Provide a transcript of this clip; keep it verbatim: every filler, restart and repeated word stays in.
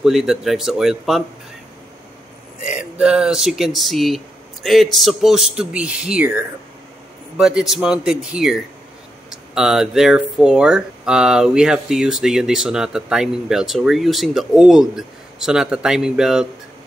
Pulley that drives the oil pump. And uh, as you can see, it's supposed to be here, but it's mounted here. Uh, therefore, uh, we have to use the Hyundai Sonata timing belt. So we're using the old Sonata timing belt.